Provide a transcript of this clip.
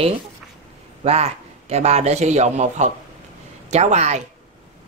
Và Kaiba để sử dụng một thuật cháo bài.